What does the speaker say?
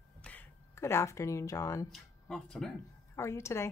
Good afternoon, John. Afternoon. How are you today?